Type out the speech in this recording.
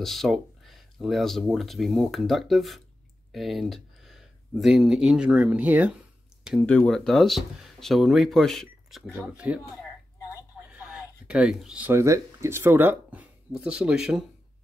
The salt allows the water to be more conductive, and then the engine room in here can do what it does. So when we push, just going to go up here. Okay, so that gets filled up with the solution.